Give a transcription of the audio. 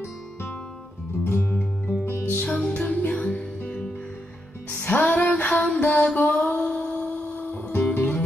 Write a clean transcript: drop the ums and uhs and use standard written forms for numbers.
정들면 사랑한다고.